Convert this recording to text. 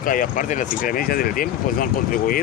Y aparte las inclemencias del tiempo, pues no han contribuido.